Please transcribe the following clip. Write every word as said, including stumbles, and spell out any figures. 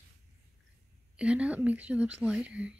It kinda makes your lips lighter.